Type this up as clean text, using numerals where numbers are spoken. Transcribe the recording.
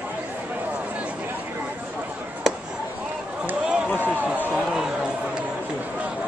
Plus there's some shadow involved in here too.